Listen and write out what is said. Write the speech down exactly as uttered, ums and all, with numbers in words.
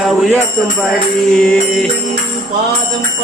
உயர்த்தும்படி. பாதம்.